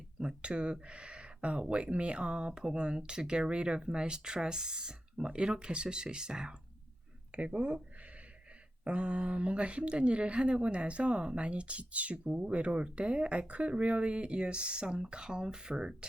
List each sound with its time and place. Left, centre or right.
0.2 s speech: right
7.3 s speech: right
8.8 s speech: right